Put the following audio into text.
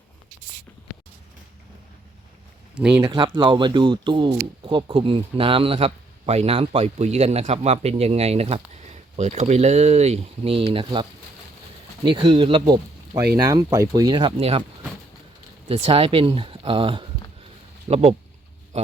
นี่นะครับเรามาดูตู้ควบคุมน้ำนะครับ ปล่อยน้ำปล่อยปุ๋ยกันนะครับ ว่าเป็นยังไงนะครับ เปิดเข้าไปเลยนี่นะครับ นี่คือระบบปล่อยน้ำปล่อยปุ๋ยนะครับนี่ครับ จะใช้เป็น ระบบ